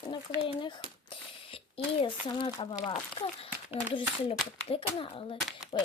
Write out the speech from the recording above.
Наклеєних. І сама табалапка, вона дуже сильно потикана, але. Ой,